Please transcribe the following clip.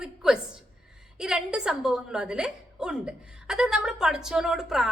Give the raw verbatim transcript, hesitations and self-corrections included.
Request. ഈ രണ്ട് സംഭവങ്ങളും അതിൽ ഉണ്ട്. അത് നമ്മൾ പടച്ചോനോട്.